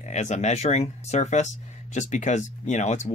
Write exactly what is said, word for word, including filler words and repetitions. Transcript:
as a measuring surface, just because, you know, it's